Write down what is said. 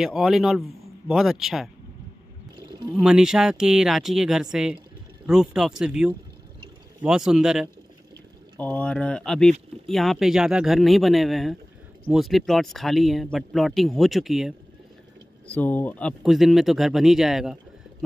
All in all बहुत अच्छा है। मनीषा के रांची के घर से रूफटॉप से व्यू बहुत सुंदर है। और अभी यहाँ पे ज़्यादा घर नहीं बने हुए हैं, मोस्टली प्लॉट्स खाली हैं, बट प्लॉटिंग हो चुकी है। सो अब कुछ दिन में तो घर बन ही जाएगा।